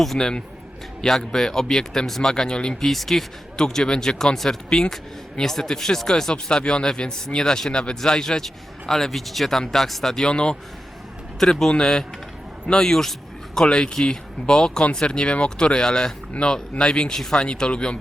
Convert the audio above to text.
Głównym jakby obiektem zmagań olimpijskich, tu gdzie będzie koncert Pink. Niestety wszystko jest obstawione, więc nie da się nawet zajrzeć, ale widzicie tam dach stadionu, trybuny, no i już kolejki, bo koncert nie wiem o której, ale no najwięksi fani to lubią.